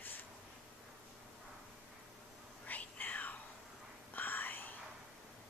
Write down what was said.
Right now, I.